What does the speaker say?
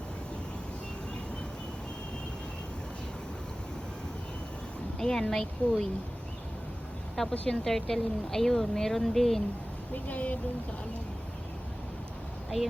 Ayan, may kuy. Tapos yung turtle, ayun, meron din. May gaya dun sa ano. Ayun.